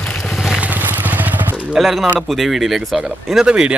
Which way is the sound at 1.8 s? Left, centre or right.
Centre.